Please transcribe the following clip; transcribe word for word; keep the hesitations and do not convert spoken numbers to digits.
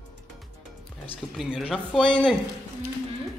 Parece que o primeiro já foi, né? Uhum.